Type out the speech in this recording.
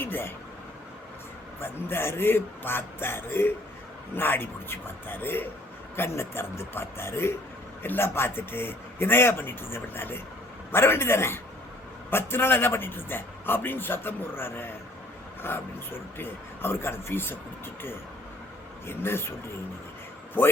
வந்தார், பார்த்தாரு, நாடி பிடிச்சி பார்த்தாரு, கண்ணை திறந்து பார்த்தாரு, எல்லாம் பார்த்துட்டு என்னையா பண்ணிட்டு இருந்த அப்படின்னாரு. வர வேண்டியதானே, 10 நாள் என்ன பண்ணிட்டு இருந்த அப்படின்னு சத்தம் போடுறாரு அப்படின்னு சொல்லிட்டு அவருக்கான ஃபீஸை கொடுத்துட்டு, என்ன சொல்கிறீங்க நீங்கள்? போய்.